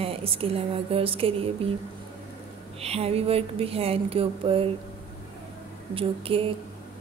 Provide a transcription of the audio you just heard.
इसके अलावा गर्ल्स के लिए भी हैवी वर्क भी है इनके ऊपर, जो कि।